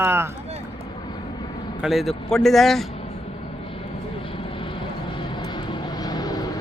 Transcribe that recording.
ಕಳೆದುಕೊಂಡಿದೆ.